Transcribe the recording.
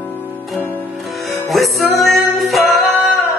Whistling for.